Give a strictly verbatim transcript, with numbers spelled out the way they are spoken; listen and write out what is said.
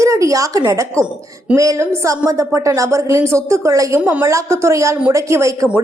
நேரடியாக நடக்கும். மேலும் சம்பந்தப்பட்ட நபர்களின் சொத்துக்களையும் அமலாக்கத்துறையால் முடக்கி வைக்க முடியும்.